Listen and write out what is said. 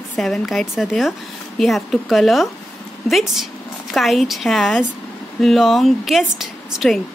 7 kites are there. You have to color which kite has longest string.